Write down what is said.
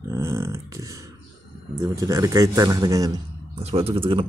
Okey. Dia macam ni, ada kaitan lah dengan yang ni. Sebab tu kita kena.